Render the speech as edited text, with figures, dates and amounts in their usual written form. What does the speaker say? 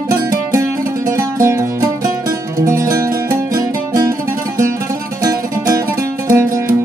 (no speech)